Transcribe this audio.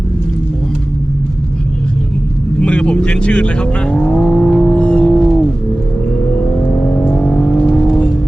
โอ้ มือผมเย็นชืดเลยครับนะ